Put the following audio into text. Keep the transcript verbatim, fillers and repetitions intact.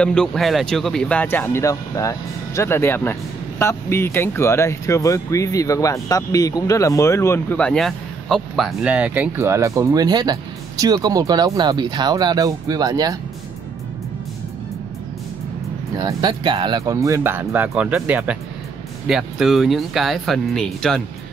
Đâm đụng hay là chưa có bị va chạm gì đâu. Đấy, rất là đẹp này. Táp bi cánh cửa đây, thưa với quý vị và các bạn, táp bi cũng rất là mới luôn quý bạn nhá. Ốc bản lề cánh cửa là còn nguyên hết này, chưa có một con ốc nào bị tháo ra đâu quý bạn nhá. Đấy, tất cả là còn nguyên bản và còn rất đẹp này. Đẹp từ những cái phần nỉ trần.